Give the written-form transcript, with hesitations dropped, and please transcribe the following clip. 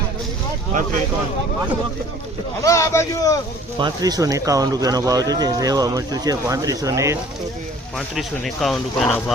3551 રૂપિયાનો ભાવ છે. રેવા મરચું છે, 3551 રૂપિયાનો ભાવ.